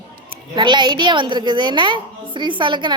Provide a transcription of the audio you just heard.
நல்ல ஐடியா வந்திருக்குது. என்ன ஸ்ரீசாலுக்கு?